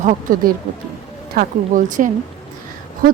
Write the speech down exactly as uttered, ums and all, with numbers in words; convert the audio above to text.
ভক্তদের প্রতি। ঠাকুর বলছেন।